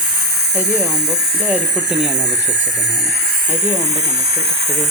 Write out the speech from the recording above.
അരിയാകുമ്പം ഇത് അരിപ്പുട്ടിന് ഞാൻ നനച്ച് വെച്ചേക്കുന്നതാണ്. അരിയാകുമ്പോൾ നമുക്ക് എപ്പോഴും.